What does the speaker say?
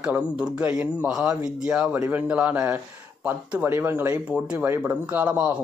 துர்க்கையின் மகாவித்யா வடிவங்களான 10 வடிவங்களை போற்றி வழிபடும் காலமாகும்.